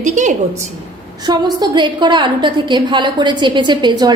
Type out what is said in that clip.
দিকে এগোচ্ছি। সমস্ত গ্রেট করা আলুটা থেকে ভালো করে চেপে চেপে জল।